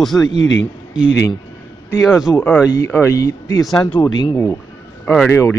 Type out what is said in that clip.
是1010，第二注2121，第三注0526。